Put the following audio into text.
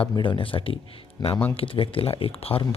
मिळवण्यासाठी नामांकित व्यक्तीला एक फॉर्म.